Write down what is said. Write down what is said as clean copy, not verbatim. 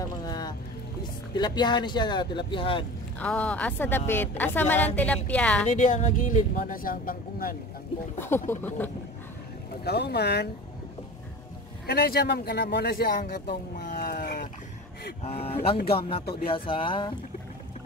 Mga tilapyahan ni siya, tilapyahan. Oh, asa dapit? Asa man ang tilapia? Ini dia nga gilid mo na siyang tangkungan, tangkong. Tangkong. Pagkahuman, kana siya ma'am, kana mo na siya ang katong mga langgam nato diha sa.